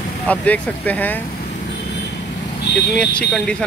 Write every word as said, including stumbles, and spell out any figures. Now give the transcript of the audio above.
आप देख सकते हैं कितनी अच्छी कंडीशन।